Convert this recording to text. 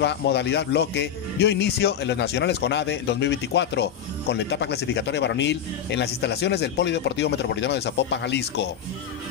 Modalidad bloque dio inicio en los Nacionales CONADE 2024, con la etapa clasificatoria varonil en las instalaciones del Polideportivo Metropolitano de Zapopan, Jalisco.